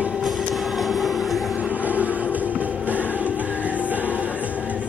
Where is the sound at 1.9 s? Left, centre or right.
Right.